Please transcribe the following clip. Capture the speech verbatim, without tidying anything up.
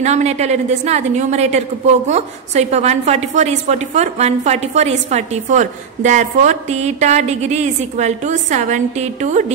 Denominator இருந்துச்சுன்னா அது நியூமரேட்டருக்கு போகும். So இப்போ one forty four is forty four, one forty four is forty four. Therefore theta degree is equal to seventy two.